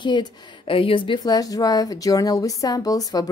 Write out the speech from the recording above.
Kit, a USB flash drive, journal with samples,